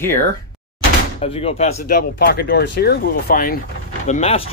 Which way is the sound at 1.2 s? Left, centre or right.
Left.